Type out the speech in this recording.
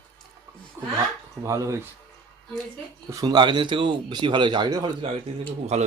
খুব ভালো হয়েছে। কি হয়েছে? খুব সুন্দর, আগের দিন থেকেও বেশি ভালো হয়েছে। আগের ভালো ছিল, আগের দিন থেকে খুব ভালো।